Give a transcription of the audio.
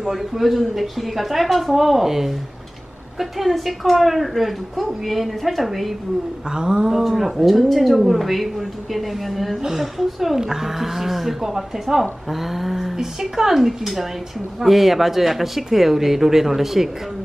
머리 보여줬는데 길이가 짧아서 끝에는 C컬을 넣고 위에는 살짝 웨이브 넣어주려고. 전체적으로 웨이브를 두게 되면은 살짝 촌스러운 느낌 들 수 있을 것 같아서 시크한 느낌이잖아요, 이 친구가. 예, 맞아요. 약간 시크해요. 우리 로렌 원래 시크.